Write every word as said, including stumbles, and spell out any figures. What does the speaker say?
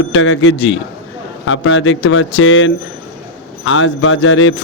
টাকা কেজি। আপনারা দেখতে পাচ্ছেন আজ বাজারে।